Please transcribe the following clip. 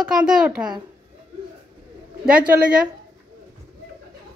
কাঁধে ওঠা, যা চলে যা।